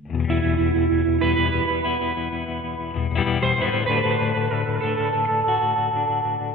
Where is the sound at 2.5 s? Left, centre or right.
Left.